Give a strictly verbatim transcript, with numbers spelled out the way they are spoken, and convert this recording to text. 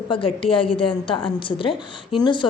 ಗಟ್ಟಿಯಾಗಿದೆ ಅಂತ ಅನಿಸಿದ್ರೆ ಇನ್ನೂ ಸ್ವಲ್ಪ.